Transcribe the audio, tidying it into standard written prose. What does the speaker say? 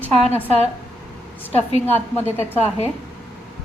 छान असा स्टफिंग आतमध्ये त्याचं आहे.